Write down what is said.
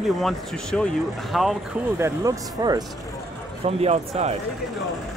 Really want to show you how cool that looks first from the outside.